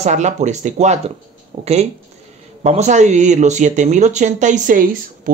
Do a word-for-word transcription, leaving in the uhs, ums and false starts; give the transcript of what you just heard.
Por este cuatro, ¿ok? Vamos a dividir los siete mil ochenta y seis.